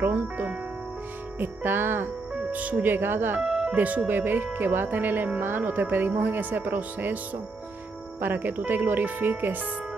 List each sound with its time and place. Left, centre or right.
0.1 s speech: right
1.4 s music: right
2.5 s speech: right
3.3 s music: centre
3.7 s speech: right
8.2 s speech: right